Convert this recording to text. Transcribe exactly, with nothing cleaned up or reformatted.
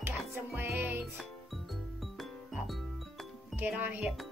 Got some weight. Oh, get on here.